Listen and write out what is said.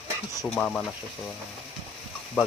Sumama na siya sa.